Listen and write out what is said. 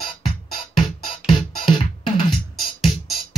(no speech)